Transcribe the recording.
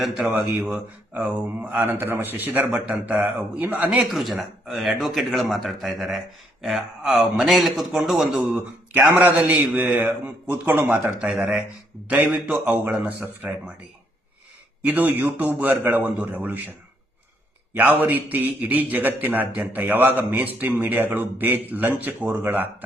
ನಿರಂತರವಾಗಿ ಆನಂತರ ನಮ್ಮ ಶಶಿಧರ್ ಭಟ್ ಅಂತ ಇನ್ನು ಅನೇಕರು ಜನ ಅಡ್ವೊಕೇಟ್ಗಳು ಮಾತಾಡ್ತಾ ಇದ್ದಾರೆ. ಮನೆಯಲ್ಲಿ ಕೂತ್ಕೊಂಡು ಒಂದು ಕ್ಯಾಮ್ರಾದಲ್ಲಿ ಕೂತ್ಕೊಂಡು ಮಾತಾಡ್ತಾ ಇದ್ದಾರೆ. ದಯವಿಟ್ಟು ಅವುಗಳನ್ನು ಸಬ್ಸ್ಕ್ರೈಬ್ ಮಾಡಿ. ಇದು ಯೂಟ್ಯೂಬರ್ಗಳ ಒಂದು ರೆವಲ್ಯೂಷನ್. ಯಾವ ರೀತಿ ಇಡೀ ಜಗತ್ತಿನಾದ್ಯಂತ ಯಾವಾಗ ಮೇನ್ ಸ್ಟ್ರೀಮ್ ಮೀಡಿಯಾಗಳು ಲಂಚಕೋರುಗಳಾಗ್ತಾ.